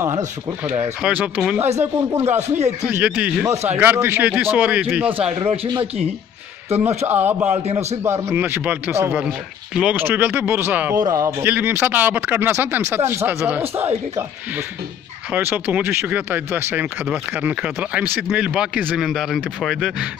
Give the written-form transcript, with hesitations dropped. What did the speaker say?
اہن حظ، شُکُر خۄدایَس کُن۔ حٲج صٲب، تُہُنٛد۔ اَسہِ نَے کُن کُن گژھنُے، ییٚتھی۔ ییٚتی، گرٕ تہِ چھُ ییٚتی، سورُے ییٚتی۔ نہ سایڈ رٲچھی نہ کِہیٖنۍ۔ تہٕ نہ چھُ آب بالٹیٖنو سۭتۍ بَرنُے۔ نہ چھُ بالٹیٖنو سۭتۍ بَرُن۔ لوگُس ٹیوٗب ویل تہٕ بوٚرُس آب۔ بوٚر آب۔ ییٚلہِ ییٚمہِ ساتہٕ آب اَتھ کَڑُن آسان، تَمہِ ساتہٕ چھُ تَتھ ضروٗرت۔ تَمہِ ساتہٕ کَڑوس تہٕ آیہِ گٔے کَتھ۔ حٲج صٲب، تُہُنٛد چھُ شُکریہ، تۄہہِ دیُت اَسہِ ٹایم کَتھ باتھ کرنہٕ خٲطرٕ۔ اَمہِ سۭتۍ میلہِ باقٕے زٔمیٖندارَن تہِ فٲیدٕ۔